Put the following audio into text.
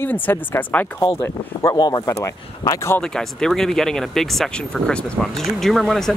Even said this, guys. I called it. We're at Walmart, by the way. I called it, guys, that they were going to be getting in a big section for Christmas, Mom. Do you remember when I said